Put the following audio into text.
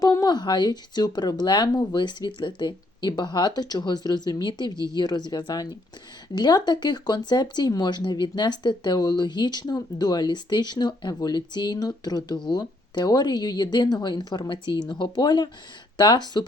Допомагають цю проблему висвітлити і багато чого зрозуміти в її розв'язанні. Для таких концепцій можна віднести теологічну, дуалістичну, еволюційну, трудову, теорію єдиного інформаційного поля та